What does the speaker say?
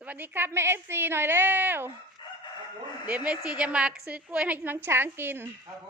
สวัสดีครับแม่ FC หน่อยเร็ว เดี๋ยวแม่ซีจะมาซื้อกล้วยให้น้องช้างกิน ครับ